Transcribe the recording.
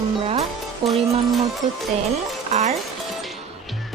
আমরা পরিমাণ মতো তেল আর।